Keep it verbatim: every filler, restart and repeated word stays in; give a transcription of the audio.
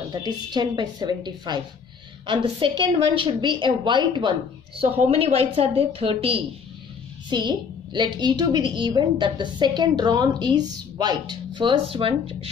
That is ten by seventy-five. And the second one should be a white one. So how many whites are there? thirty. See, let E two be the event that the second drawn is white. First one